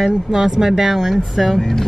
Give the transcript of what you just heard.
I lost my balance, so.